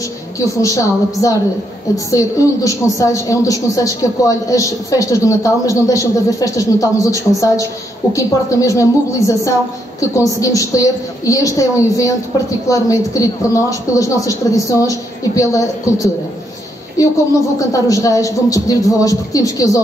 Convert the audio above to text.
Que o Funchal, apesar de ser um dos concelhos, é um dos concelhos que acolhe as festas do Natal, mas não deixam de haver festas do Natal nos outros concelhos. O que importa mesmo é a mobilização que conseguimos ter e este é um evento particularmente querido por nós, pelas nossas tradições e pela cultura. Eu, como não vou cantar os reis, vou-me despedir de vós, porque temos que os